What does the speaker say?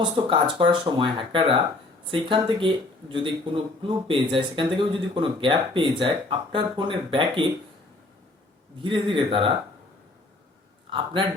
সমস্ত কাজ করার সময় হ্যাকাররা সেইখান থেকে যদি কোনো ক্লু পেয়ে যায়, সেখান থেকেও যদি কোনো গ্যাপ পেয়ে যায়, আপনার ফোনের ব্যাকে ধীরে ধীরে তারা আপনার